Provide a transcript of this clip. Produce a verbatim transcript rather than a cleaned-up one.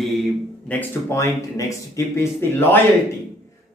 The next point, next tip is the loyalty.